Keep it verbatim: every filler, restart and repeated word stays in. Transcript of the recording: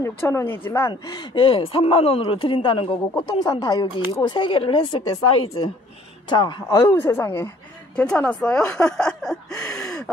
육천 원이지만 예, 삼만 원으로 드린다는 거고, 꽃동산 다육이이고 세 개를 했을 때 사이즈. 자, 아유 세상에, 괜찮았어요?